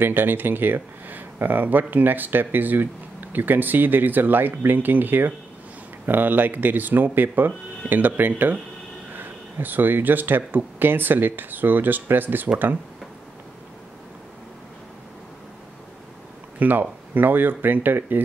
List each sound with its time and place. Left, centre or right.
0.0 s speech: right
16.5 s speech: right